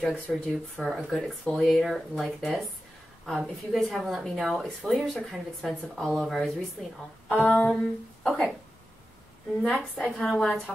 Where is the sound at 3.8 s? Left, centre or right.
Centre.